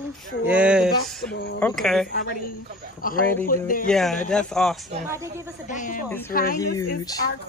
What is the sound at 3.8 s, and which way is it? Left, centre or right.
Speech, centre.